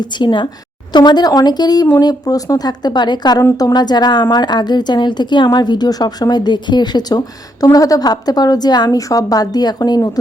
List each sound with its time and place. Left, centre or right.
0.0 s a woman's voice: left
0.9 s a woman's voice: left